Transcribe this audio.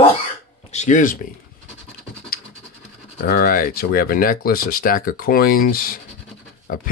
Excuse me. All right, so we have a necklace, a stack of coins, a